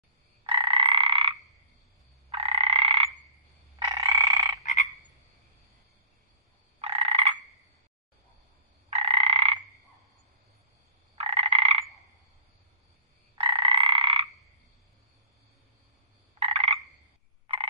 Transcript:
(no speech)